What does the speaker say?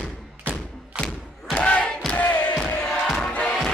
Rape me.